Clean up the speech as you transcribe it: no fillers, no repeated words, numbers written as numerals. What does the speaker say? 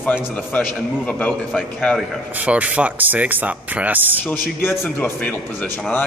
Confines of the fish and move about if I carry her. For fuck's sakes, that press. So she gets into a fetal position and I